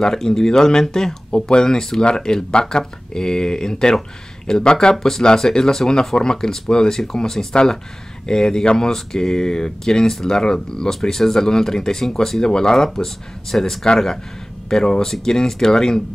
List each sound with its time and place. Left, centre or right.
0.0 s speech: centre